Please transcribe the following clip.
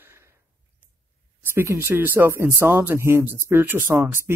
Speaking to yourself in psalms and hymns and spiritual songs,